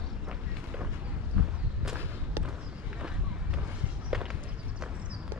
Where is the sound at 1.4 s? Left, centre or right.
Right.